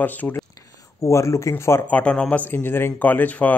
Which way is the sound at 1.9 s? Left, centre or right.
Centre.